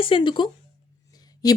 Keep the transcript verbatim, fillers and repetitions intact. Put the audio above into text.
ఎందుకు?